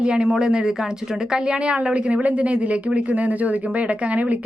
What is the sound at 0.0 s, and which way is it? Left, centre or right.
Speech, right.